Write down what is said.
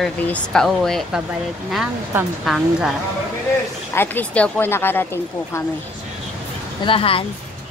Service, pauwi, pabalik ng Pampanga. At least daw po nakarating po kami. Diba, Han?